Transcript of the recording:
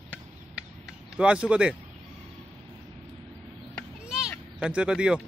तो आशु को दे, चंचल को दियो।